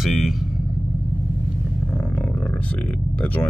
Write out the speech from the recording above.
See, I don't know if y'all can see it. That joint.